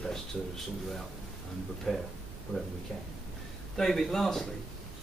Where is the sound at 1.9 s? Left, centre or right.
Centre.